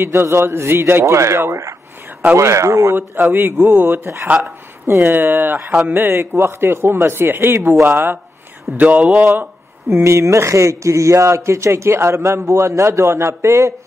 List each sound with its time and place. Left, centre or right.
0.0 s speech: right
3.0 s a man's voice: right
4.3 s speech: right
4.8 s a man's voice: right
8.7 s speech: right
9.2 s a man's voice: right
9.8 s speech: right